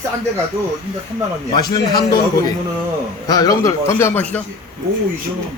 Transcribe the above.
싼 데 가도 진짜 3만 원이야. 맛있는 한돈 고기. 자, 여러분들 건배 한번 하시죠. 5, 25.